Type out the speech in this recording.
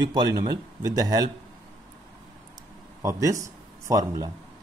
Polynomial with the help of this formula.